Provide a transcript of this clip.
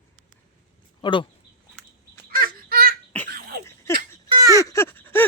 Odoo.